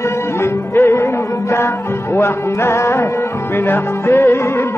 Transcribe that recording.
من إمتى وإحنا بنحسب.